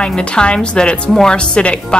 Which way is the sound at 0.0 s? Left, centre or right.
Centre.